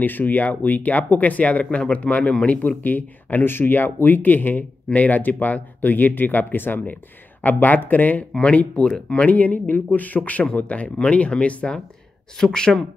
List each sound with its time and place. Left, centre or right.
0.0 s speech: left
12.4 s speech: centre